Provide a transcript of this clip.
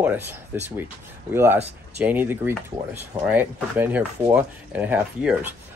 Tortoise this week. We lost Janie the Greek tortoise, all right? We've been here 4.5 years.